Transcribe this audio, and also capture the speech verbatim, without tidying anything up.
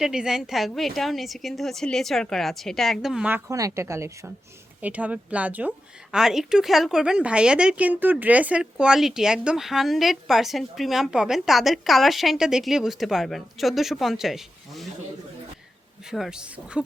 Design থাকবে, এটাও নিচে কিন্তু হচ্ছে লেচার করা আছে। এটা একদম মাখন একটা কালেকশন। এটা হবে প্লাজো। আর একটু খেয়াল করবেন, ভাইয়াদের কিন্তু ড্রেসের কোয়ালিটি একদম hundred percent premium পাবেন। তাদের কালার শাইনটা দেখলেই বুঝতে পারবেন। চোদ্দোশো পঞ্চাশ। শর্টস খুব।